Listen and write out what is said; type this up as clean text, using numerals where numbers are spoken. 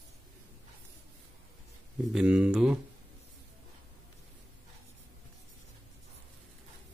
बिंदु।